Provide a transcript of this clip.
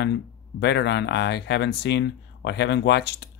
Veteran. I haven't seen or haven't watched.